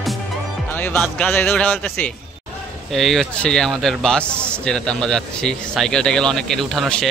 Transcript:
আমাকে বাস গাজাইতে উঠে বলতেছি। এই হচ্ছে গিয়ে আমাদের বাস, যেটাতে আমরা যাচ্ছি। সাইকেল টাইকেল অনেকের উঠানো শেষ।